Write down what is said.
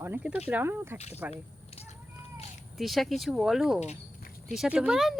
অনেকে তো গ্রামেও থাকতে পারে। তিশা, কিছু বলো। তিশা, তুমি।